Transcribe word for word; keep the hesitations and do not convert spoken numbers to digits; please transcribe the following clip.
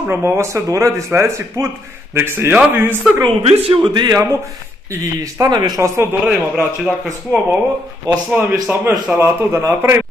Nam ovo sve da uradi sledeći put, nek se javi u Instagramu, bit će u D M-u. I šta nam je još ostalo da uradimo, braći? Dakle, skuvam ovo, ostalo nam je samo još salatu da napravimo.